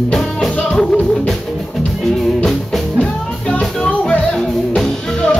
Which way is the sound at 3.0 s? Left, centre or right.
Left.